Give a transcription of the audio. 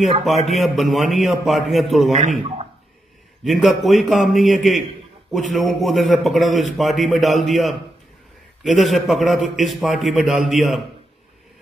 पार्टियां बनवानी या पार्टियां तोड़वानी, जिनका कोई काम नहीं है कि कुछ लोगों को उधर से पकड़ा तो इस पार्टी में डाल दिया, इधर से पकड़ा तो इस पार्टी में डाल दिया।